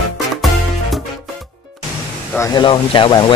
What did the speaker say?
Rồi hello, xin chào bạn quay.